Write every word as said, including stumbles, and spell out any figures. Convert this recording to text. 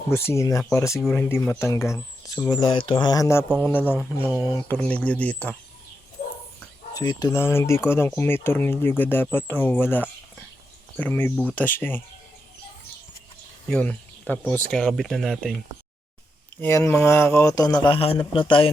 Busina para siguro hindi matanggal. So wala ito. Hahanapan ko na lang ng tornilyo dito. So ito lang, hindi ko alam kung may tornilyo ga dapat o wala. Pero may butas siya eh. Yun. Tapos kakabit na natin. Ayan mga ka-auto, nakahanap na tayo.